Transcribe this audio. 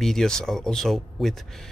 Videos also with.